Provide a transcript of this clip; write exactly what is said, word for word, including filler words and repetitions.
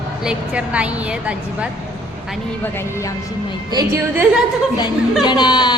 Lecture नाही आहेत अजिबात. आणि ही बघा, ही आमची मैत्रीण संजना.